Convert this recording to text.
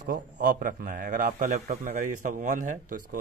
इसको ऑफ रखना है। अगर आपका लैपटॉप में अगर ये सब 1 है तो इसको।